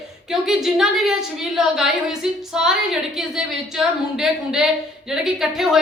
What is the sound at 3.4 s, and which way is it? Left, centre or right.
A woman's voice, centre.